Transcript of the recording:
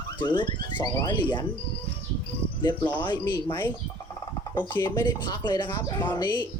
จึ๊บ200 เหรียญ เรียบร้อยมีอีกไหม โอเคไม่ได้พักเลยนะครับ ตอนนี้